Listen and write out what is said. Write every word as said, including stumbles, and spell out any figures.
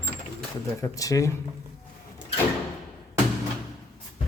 একটু দেখাচ্ছি।